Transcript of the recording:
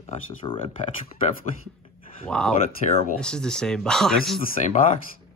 That's just a red Patrick Beverley. Wow. What a terrible. This is the same box. This is the same box.